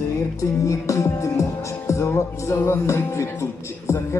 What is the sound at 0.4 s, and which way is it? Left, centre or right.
Music, left.